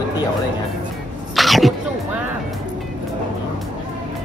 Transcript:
เตี๋ยวอะไรเงี้ย จุมาก